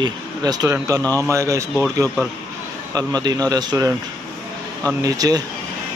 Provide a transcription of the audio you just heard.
Restaurant का नाम आएगा इस बोर्ड के ऊपर, अल मदीना रेस्टोरेंट, और नीचे।